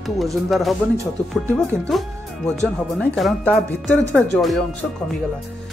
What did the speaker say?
ଓଜନଦାର ହେବନି, ଛତୁ ଫୁଟିବ କିନ୍ତୁ ଓଜନ ହେବ ନାହିଁ, କାରଣ ତା ଭିତରେ ଥିବା ଜଳୀୟ ଅଂଶ କମିଗଲା।